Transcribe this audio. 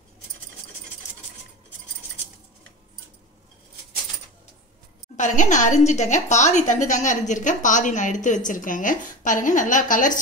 பாருங்க, நான் அரிஞ்சிட்டேங்க. பாதி தண்டு தாங்க அரிஞ்சிருக்கேன், பாதி நான் எடுத்து வச்சிருக்கேங்க. பாருங்க, நல்லா கலர்.